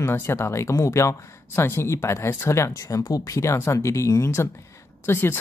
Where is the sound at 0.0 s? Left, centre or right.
Left.